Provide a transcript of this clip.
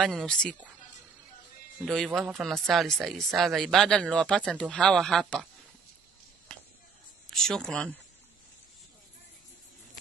Ni usiku. Ndio hivyo watu wanasali saa za ibada niliowapata ndio hawa hapa. Shukran.